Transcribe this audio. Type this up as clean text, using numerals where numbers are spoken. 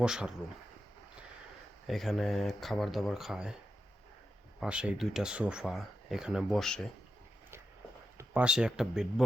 বসার রুম, এখানে খাবার দাবার খায়। পাশেই দুইটা সোফা, এখানে বসে। পাশে একটা বেড।